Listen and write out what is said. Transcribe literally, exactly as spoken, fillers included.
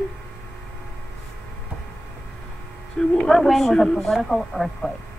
She wore Her win was a political earthquake.